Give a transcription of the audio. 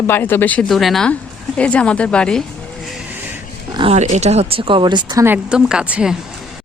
বাড়ি তো বেশি দূরে না, এই যে আমাদের বাড়ি, আর এটা হচ্ছে কবরস্থান একদম কাছে।